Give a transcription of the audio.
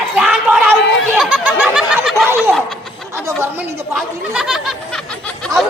பேண்டோட அவ மூஞ்சி. அது போய். அந்த வர்மன் இதை பாத்தீங்க. அவ.